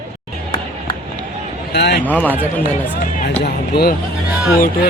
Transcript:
मग माझा पण झाला असेल. फोटो.